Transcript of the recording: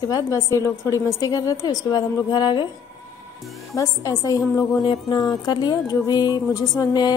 उसके बाद बस ये लोग थोड़ी मस्ती कर रहे थे, उसके बाद हम लोग घर आ गए। बस ऐसा ही हम लोगों ने अपना कर लिया जो भी मुझे समझ में आया।